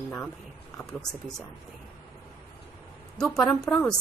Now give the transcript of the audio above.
नाम है, आप लोग सभी जानते हैं। दो परंपराओं।